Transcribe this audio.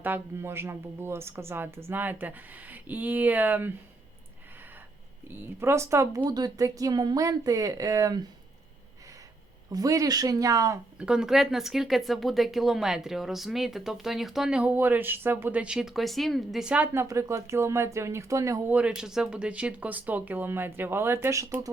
Так можна було сказати, знаєте. І просто будуть такі моменти вирішення конкретно, скільки це буде кілометрів, розумієте? Тобто ніхто не говорить, що це буде чітко 70, наприклад, кілометрів, ніхто не говорить, що це буде чітко 100 кілометрів. Але те, що тут